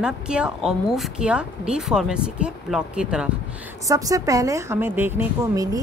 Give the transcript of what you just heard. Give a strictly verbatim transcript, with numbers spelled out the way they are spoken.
Up किया और move किया डी फार्मेसी के ब्लॉक की तरफ। सबसे पहले हमें देखने को मिली।